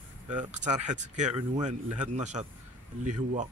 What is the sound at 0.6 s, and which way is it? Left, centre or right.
Speech, right.